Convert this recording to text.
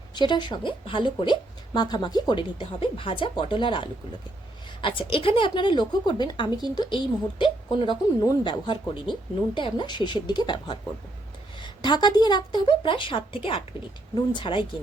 সেটার সঙ্গে ভালো করে মাখামাখি করে নিতে হবে ভাজা পটল আর আলুগুলোকে। আচ্ছা, এখানে আপনারা লক্ষ্য করবেন আমি কিন্তু এই মুহূর্তে কোনো রকম নুন ব্যবহার করিনি, নুনটা আমরা শেষের দিকে ব্যবহার করব। ঢাকা দিয়ে রাখতে হবে প্রায় 7 থেকে 8 মিনিট, নুন ছাড়াই কিন্তু।